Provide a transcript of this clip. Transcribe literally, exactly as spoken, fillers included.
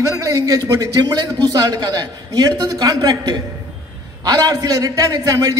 இவர்களை எங்கேஜ் பண்ணு. ஜிம்ல இருந்து புதுசா எடுக்காத. நீ எடுத்தது கான்ட்ராக்ட். ஆர்ஆர்சியில ரிட்டர்ன் எக்ஸாம் எழுதி.